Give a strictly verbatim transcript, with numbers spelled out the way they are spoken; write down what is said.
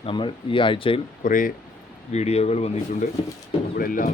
നമ്മൾ ഈ ആഴ്ചയിൽ കുറേ വീഡിയോകൾ വന്നിട്ടുണ്ട്. അപ്പോൾ എല്ലാ.